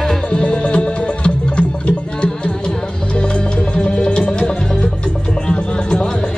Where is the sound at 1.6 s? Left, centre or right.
Left.